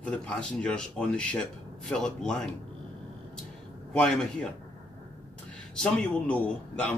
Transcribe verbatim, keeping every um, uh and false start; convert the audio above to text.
For the passengers on the ship Philip Lang. Why am I here? Some of you will know that I'm